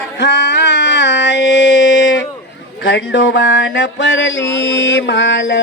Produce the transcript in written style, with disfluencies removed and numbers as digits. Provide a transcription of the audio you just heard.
हाय खंडोबान परली माल.